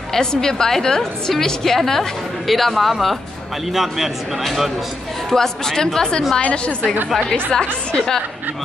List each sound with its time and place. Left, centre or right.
0.1 s a woman's voice: centre
5.3 s a woman's voice: centre